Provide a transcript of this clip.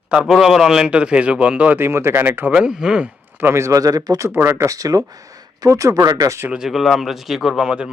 তারপরও আবার অনলাইনটাতে ফেসবুক বন্ধ, হয়তো এই মধ্যে কানেক্ট হবেন। প্রমিস বাজারে প্রচুর প্রোডাক্ট আসছিল, প্রচুর প্রোডাক্ট আসছিল, যেগুলো আমরা যে কী করবো, আমাদের।